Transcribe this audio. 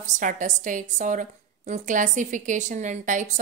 Statistics or classification and types.